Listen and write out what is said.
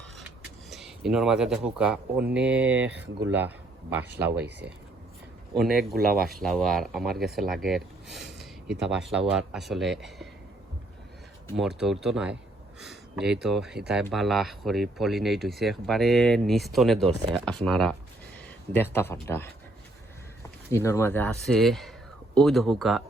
ইনোর মাঝে দেখুকা অনেকগুলা বাসলাউ আইছে, অনেকগুলা বাসলাউ। আর আমার কাছে লাগের ইতা বাসলাউ আর আসলে মরতো উঠতো নাই, যেহেতু ইতায় বালা করি পলিনেট হইছে, একবারে নিস্তনে ধরছে, আপনারা দেখতা পাড্ডা। ইনোর মাঝে আছে ওই দেখুকা।